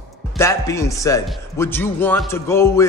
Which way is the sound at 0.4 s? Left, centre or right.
Centre.